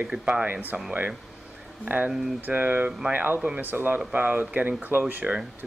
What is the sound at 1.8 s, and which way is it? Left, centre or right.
Speech, right.